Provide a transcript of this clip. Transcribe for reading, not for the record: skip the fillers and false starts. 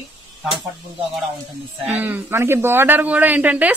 Comfortable గా కూడా ఉంటుంది శారీ. మనకి బార్డర్ కూడా ఏంటంటే.